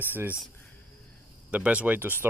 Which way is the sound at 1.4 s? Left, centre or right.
Centre.